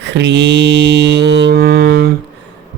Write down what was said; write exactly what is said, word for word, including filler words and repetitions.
ஹ்ரீம்.